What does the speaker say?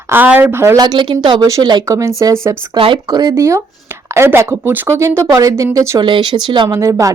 আর ভালো লাগলে কিন্তু অবশ্যই like, comment, share, subscribe করে দিও। আর দেখো, পুচকো কিন্তু পরের দিনকে চলে এসেছিল আমাদের বাড়ি।